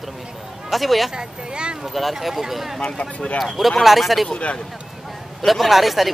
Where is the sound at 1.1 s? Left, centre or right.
Right.